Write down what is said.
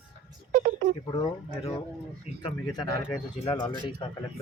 ఇప్పుడు మీరు ఇంకా మిగతా నాలుగైదు జిల్లాలు ఆల్రెడీ కలెక్టర్.